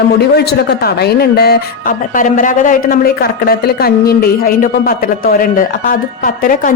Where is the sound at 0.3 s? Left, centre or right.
Left.